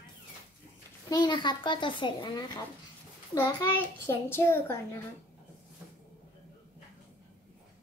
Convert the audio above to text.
นี่นะครับก็จะเสร็จแล้วนะครับ เหลือแค่เขียนชื่อก่อนนะครับ